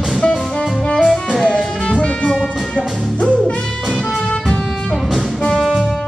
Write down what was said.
Yeah, you're really doing what you got to do.